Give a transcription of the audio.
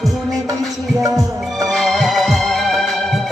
ভুলে গেছিলাম।